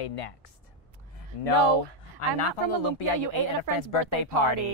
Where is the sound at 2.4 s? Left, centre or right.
Left.